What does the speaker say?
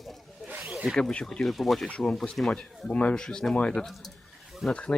Яке би ще хотіли побачити, що вам поснімати, бо в мене щось немає тут натхнення.